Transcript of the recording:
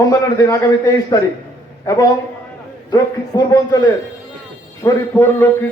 সম্মেলনের দিন আগামী 23 তারিখ এবং দক্ষিণ পূর্বাঞ্চলের শরীফপুর, লক্ষ্মী।